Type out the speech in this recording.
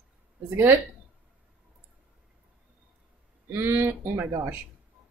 Is it good? Oh my gosh.